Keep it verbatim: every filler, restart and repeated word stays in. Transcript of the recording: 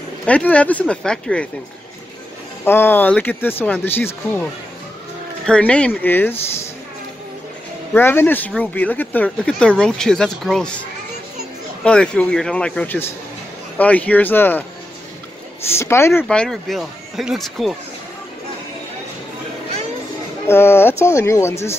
I did have this in the factory, I think. Oh, look at this one. She's cool. Her name is Ravenous Ruby. Look at the look at the roaches. That's gross. Oh, they feel weird. I don't like roaches. Oh, here's a Spider Biter Bill. It looks cool. Uh, that's all the new ones. Is